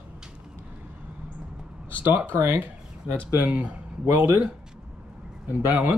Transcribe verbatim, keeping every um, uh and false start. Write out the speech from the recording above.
Stock crank that's been welded and balanced.